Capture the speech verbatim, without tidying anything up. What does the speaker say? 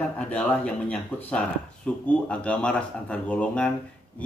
Adalah yang menyangkut SARA, suku, agama, ras, antar golongan.